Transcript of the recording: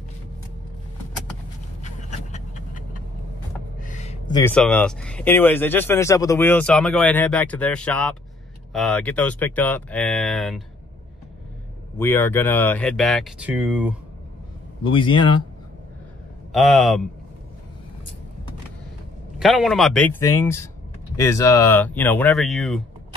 Do something else. Anyways, they just finished up with the wheels, so I'm gonna go ahead and head back to their shop, get those picked up, and we are gonna head back to Louisiana. Kind of one of my big things is, you know, whenever you